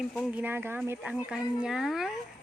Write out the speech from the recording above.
Pong ginagamit ang kanyang.